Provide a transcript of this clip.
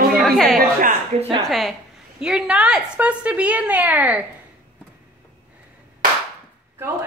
Okay. Good shot. Good shot. Okay. You're not supposed to be in there. Go.